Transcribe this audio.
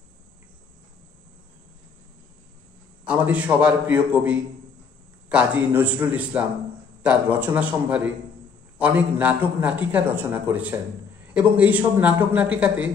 আমাদের সবার প্রিয় কবি কাজী নজরুল ইসলাম তার রচনা সম্ভারে অনেক নাটক নাটিকা রচনা করেছেন এবং এই সব নাটক নাটিকাতে।